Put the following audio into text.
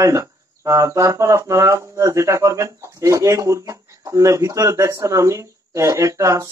না। তারপর আপনারা যেটা করবেন, এই মুরগির ভিতরে দেখছেন আমি একটা।